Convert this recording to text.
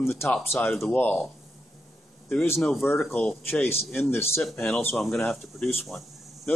From the top side of the wall. There is no vertical chase in this SIP panel, so I'm going to have to produce one.